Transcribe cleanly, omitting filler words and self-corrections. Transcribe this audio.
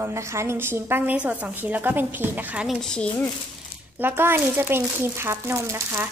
มนะคะ1ชิ้นปังเนยสด2ชิ้นแล้วก็เป็นพีชนะคะ1ชิ้น แล้วก็อันนี้จะเป็นครีมพับนมนะคะ